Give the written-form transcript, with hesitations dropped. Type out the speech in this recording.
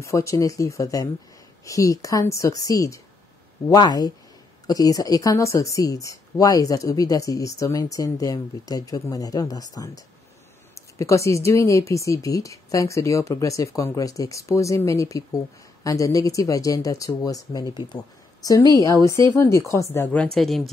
Unfortunately for them, he can't succeed. Why? Okay, he cannot succeed. Why is that Obidati is tormenting them with their drug money? I don't understand. Because he's doing APC bid, thanks to the All Progressives Congress, they're exposing many people and the negative agenda towards many people. To me, I would say even the court that granted him